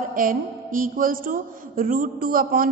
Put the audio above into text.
N equals to root 2 upon.